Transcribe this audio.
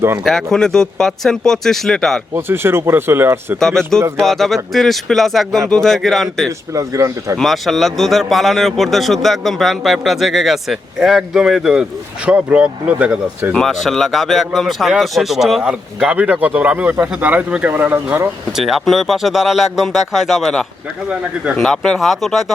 দহন করা। এখনই দুধ পাচ্ছেন 25 লিটার। 25-এর উপরে চলে আসছে। তবে দুধ পাওয়া যাবে 30 প্লাস, একদম দুধের guarantee. 30 plus guarantee থাকবে। মাশাআল্লাহ, দুধের পালানের উপর দিয়ে শুদ্ধ একদম ভ্যান পাইপটা জেগে গেছে। একদম এই সব রকগুলো দেখা যাচ্ছে। মাশাআল্লাহ, গাভী একদম শান্তশিষ্ট। আর গাভীটা কতবার, আমি ওই পাশে দাঁড়াই, তুমি ক্যামেরাটা ধরো। জি, আপনি ওই পাশে দাঁড়ালে একদম দেখাই যাবে না। দেখা যায় নাকি? দেখো না, আপনার হাত ওটাইতে।